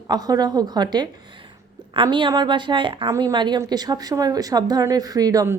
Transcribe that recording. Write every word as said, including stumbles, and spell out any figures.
অহরহ ঘটে। আমি আমার বাসায় আমি মারিয়ামকে সবসময় সব ধরনের ফ্রিডম।